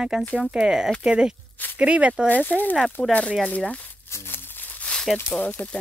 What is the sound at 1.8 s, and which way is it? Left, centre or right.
Speech, centre.